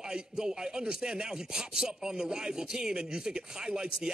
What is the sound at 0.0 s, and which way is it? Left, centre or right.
Speech, centre.